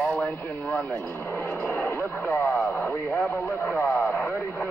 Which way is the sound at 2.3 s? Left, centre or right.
Left.